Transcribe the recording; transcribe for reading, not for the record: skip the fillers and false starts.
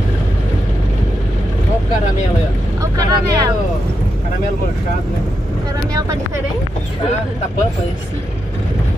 Olha o caramelo aí, ó. Olha o caramelo. Caramelo manchado, né? O caramelo tá diferente? Tá pampa esse.